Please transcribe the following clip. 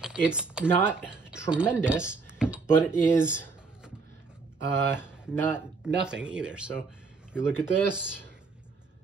It's not tremendous, but it is not nothing either. So you look at this.